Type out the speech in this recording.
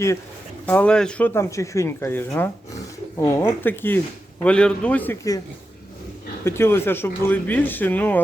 Але що там чихинькаєш, га? О, от такі валердосики. Хотілося, щоб були більші, ну.